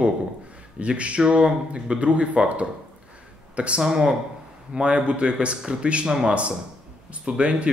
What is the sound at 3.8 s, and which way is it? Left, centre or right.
Speech, centre.